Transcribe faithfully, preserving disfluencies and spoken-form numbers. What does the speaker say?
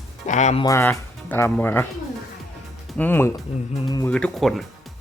ตามมาตามมา มือ มือทุกคน